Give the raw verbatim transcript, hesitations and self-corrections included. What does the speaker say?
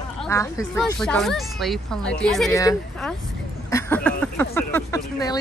Arthur's literally going to sleep on Lydia here. Ask. Nearly.